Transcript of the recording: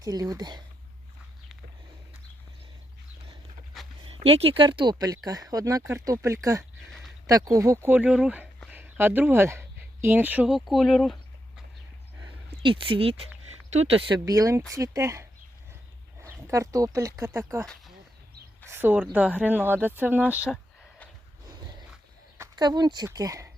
Люди. Як і картопелька. Одна картопелька такого кольору, а друга іншого кольору. І цвіт. Тут ось білим цвіте. Картопелька така. Сорт, да, гренада це наша. Кавунчики.